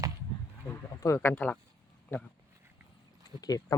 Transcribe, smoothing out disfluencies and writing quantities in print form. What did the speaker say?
อำเภอกันทรลักษ์นะครับ เขตตำ